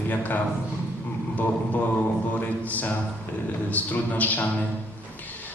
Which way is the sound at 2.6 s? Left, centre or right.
Left.